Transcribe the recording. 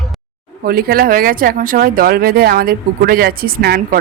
হোলি খেলা হয়ে গেছে, এখন সবাই দল বেঁধে আমাদের পুকুরে যাচ্ছি স্নান।